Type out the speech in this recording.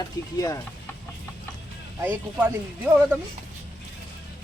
ઠીક. આ એક ઉપાડી લીધી હવે તમે.